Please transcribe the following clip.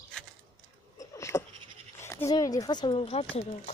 Désolée, des fois ça me gratte donc.